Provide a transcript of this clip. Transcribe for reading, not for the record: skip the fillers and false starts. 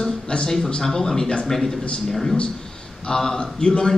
Let's say, for example, I mean, there's many different scenarios. You learn.